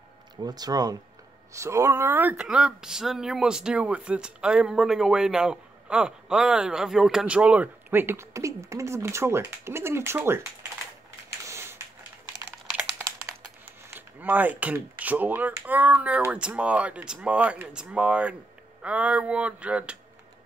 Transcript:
What's wrong? Solar eclipse, and you must deal with it. I am running away now. I have your controller. Wait, give me the controller. Give me the controller. My controller? Oh no, it's mine, it's mine, it's mine. I want it.